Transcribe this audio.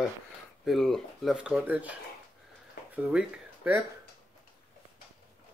Little love cottage for the week, babe.